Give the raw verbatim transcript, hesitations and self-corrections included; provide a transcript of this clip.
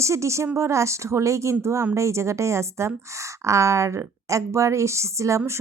December আস হলেই কিন্তু আমরা এই জায়গাটায় আসতাম। আর একবার এসেছিলাম।